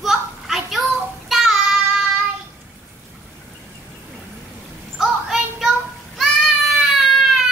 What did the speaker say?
I do die. Oh, and.